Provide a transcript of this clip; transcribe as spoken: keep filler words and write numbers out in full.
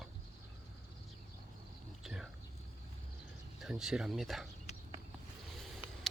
진짜 튼실합니다.